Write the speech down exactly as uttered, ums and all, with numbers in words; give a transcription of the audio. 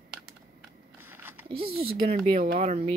This is just gonna be a lot of me.